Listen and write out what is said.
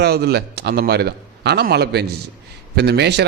ஆகுதுல்ல, அந்த மாதிரி தான். ஆனால் மழை பெஞ்சிச்சு. இப்போ இந்த மேஷ